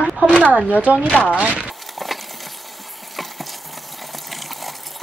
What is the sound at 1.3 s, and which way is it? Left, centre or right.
Speech, right.